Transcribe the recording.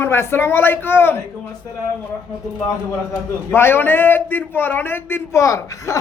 ভাই আসসালামু আলাইকুম। ওয়ালাইকুম আসসালাম ওয়া রাহমাতুল্লাহি ওয়া বারাকাতুহু। ভাই অনেক দিন পর, অনেক দিন পর।